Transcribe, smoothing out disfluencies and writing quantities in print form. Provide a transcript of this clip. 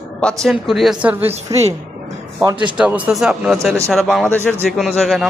পাচ্ছেন courier service free. On test অবস্থা আছে, আপনারা চাইলে সারা বাংলাদেশের যে কোনো জায়গায়।